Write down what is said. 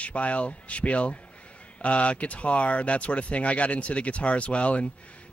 Spiel, guitar, that sort of thing. I got into the guitar as well, and